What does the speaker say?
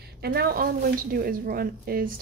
And now all I'm going to do is